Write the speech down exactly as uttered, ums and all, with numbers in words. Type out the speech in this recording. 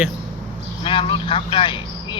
แม่นรถขับได้มี